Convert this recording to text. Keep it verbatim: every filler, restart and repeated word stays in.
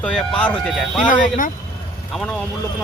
তো এ পার হতে চায়। পার হয়ে গেলে কি নাম আপনার? আমার নাম অমূল্য কুমার।